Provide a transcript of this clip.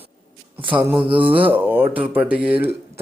സമഗ്രത വോട്ടർ പട്ടികയിൽ.